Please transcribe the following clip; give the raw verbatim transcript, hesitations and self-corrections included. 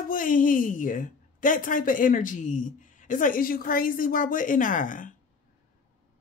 Wouldn't he? That type of energy. It's like, is you crazy? Why wouldn't I?